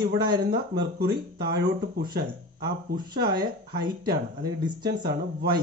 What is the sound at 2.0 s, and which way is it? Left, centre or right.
Speech, centre.